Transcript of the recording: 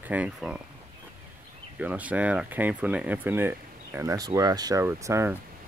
Came from. You know what I'm saying? I came from the infinite, and that's where I shall return.